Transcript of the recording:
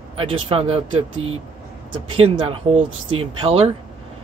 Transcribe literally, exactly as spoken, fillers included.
I just found out that the, the pin that holds the impeller